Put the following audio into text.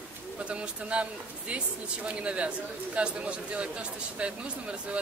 Потому что нам здесь ничего не навязывают. Каждый может делать то, что считает нужным, и развивать.